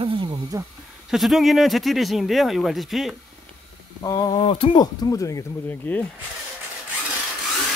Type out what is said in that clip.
삼손신공이죠. 자, 조종기는 Z레이싱인데요. 이거 알다시피 둠보 조종기, 둠보 조종기.